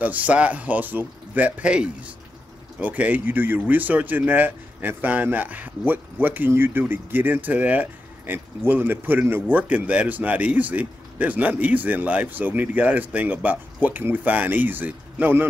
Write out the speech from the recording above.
A side hustle that pays. Okay, you do your research in that and find out what can you do to get into that and willing to put in the work in that. It's not easy. There's nothing easy in life, so we need to get out of this thing about what can we find easy. No.